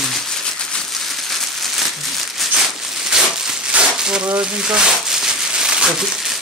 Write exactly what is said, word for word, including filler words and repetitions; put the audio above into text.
Аккуратненько.